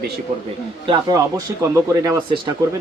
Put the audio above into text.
বেশি পড়বে। তো আপনারা অবশ্যই কম্বো করে নেওয়ার চেষ্টা করবেন।